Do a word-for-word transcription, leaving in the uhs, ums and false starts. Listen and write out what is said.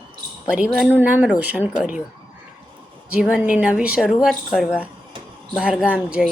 પરિવારનું નામ રોશન કર્યું. જીવનની નવી શરૂઆત કરવા બહારગામ જઈ.